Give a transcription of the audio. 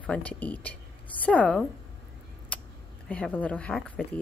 Fun to eat. So I have a little hack for these.